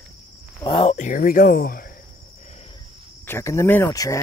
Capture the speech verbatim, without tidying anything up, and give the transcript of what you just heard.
Well, here we go. Checking the minnow trap.